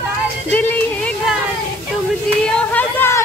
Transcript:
दिल ये गाए तुम जियो हजार।